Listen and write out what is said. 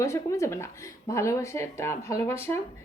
কমে যাবে না, ভালোবাসা।